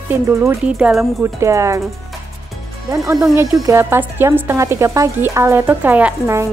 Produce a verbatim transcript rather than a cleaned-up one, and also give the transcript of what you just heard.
Dulu di dalam gudang. Dan untungnya juga pas jam setengah tiga pagi Alia tuh kayak nangis.